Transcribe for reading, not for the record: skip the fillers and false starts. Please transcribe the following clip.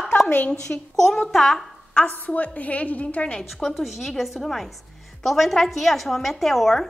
Exatamente como tá a sua rede de internet, quantos gigas e tudo mais. Então eu vou entrar aqui, ó, chama Meteor.